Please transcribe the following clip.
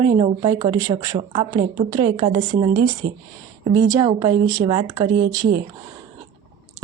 એનો ઉપાય કરી શકશો. આપણે પુત્ર એકાદશીના દિવસે બીજા ઉપાય વિશે વાત કરીએ છીએ.